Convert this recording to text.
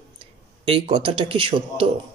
এই কথাটা কি সত্য?